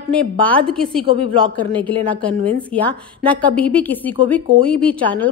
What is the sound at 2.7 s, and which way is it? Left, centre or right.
A woman's voice, centre.